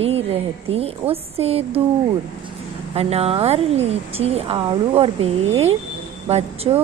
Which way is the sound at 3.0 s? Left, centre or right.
Right.